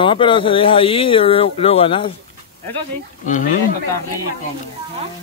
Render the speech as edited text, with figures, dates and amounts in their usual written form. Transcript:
No, pero se deja ahí y luego ganas. Eso sí. Esto está rico, man.